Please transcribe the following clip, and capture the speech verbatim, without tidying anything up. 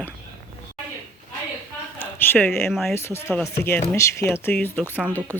Şöyle emaye sos tavası gelmiş. Fiyatı yüz doksan dokuz.